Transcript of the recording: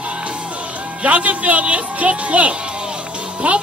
Y'all can feel this. Just look. Come.